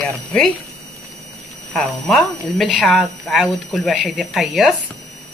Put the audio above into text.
يا ربي. ها هما الملحة عاود كل واحد يقيس.